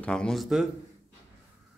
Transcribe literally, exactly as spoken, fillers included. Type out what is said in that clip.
Otağımızdır.